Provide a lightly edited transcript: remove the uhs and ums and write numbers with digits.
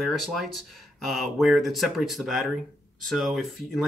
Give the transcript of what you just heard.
Klarus lights, where that separates the battery. So unless